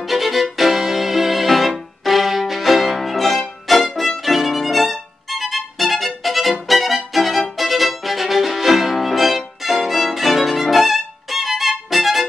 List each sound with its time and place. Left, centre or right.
0.0 s violin: centre